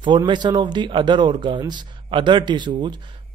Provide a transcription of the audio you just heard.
Formation of the other organs, other tissues.